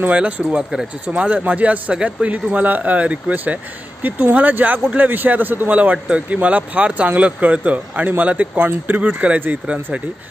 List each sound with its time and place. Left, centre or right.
0.1 s a man's voice: right
9.0 s speech: right